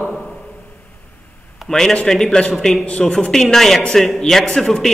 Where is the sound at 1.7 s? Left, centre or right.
Centre.